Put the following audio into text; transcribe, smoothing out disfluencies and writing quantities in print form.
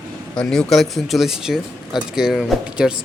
আর new collection চলে এসেছে আজকে টিচার্স।